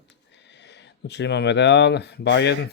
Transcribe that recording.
No, czyli mamy Real, Bayern.